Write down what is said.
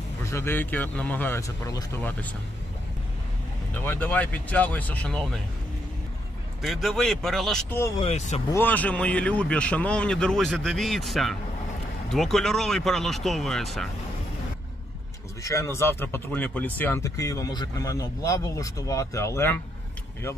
Вже деякі намагаються перелаштуватися. Давай, давай, підтягуйся, шановний. Ти диви, перелаштовується. Боже мої любі, шановні друзі, дивіться. Двокольоровий перелаштовується. Звичайно, завтра патрульні поліціянти Києва можуть на мене облаву влаштувати, але я